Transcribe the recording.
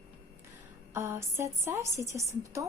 Все це, всі ці симптоми.